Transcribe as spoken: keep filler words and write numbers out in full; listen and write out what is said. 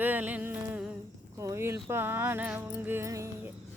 கோயில் பானை உங்கு நீ.